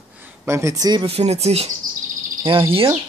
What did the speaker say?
Mein PC befindet sich ja hier.